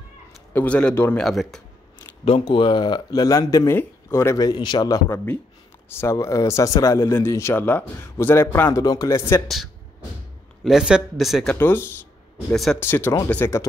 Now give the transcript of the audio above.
Et vous allez dormir avec. Donc le lendemain, au réveil, Inch'Allah Rabbi, ça sera le lundi, Inch'Allah. Vous allez prendre donc les 7 de ces 14, les 7 citrons de ces 14.